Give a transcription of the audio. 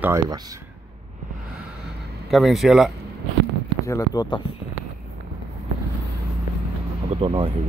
Taivas. Kävin siellä, onko tuo noin hyvin?